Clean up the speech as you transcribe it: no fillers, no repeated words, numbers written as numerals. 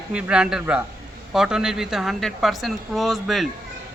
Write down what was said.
Me ব্র্যান্ডের bra, কটনের ভিতরে 100% ক্লোজ বেল্ট।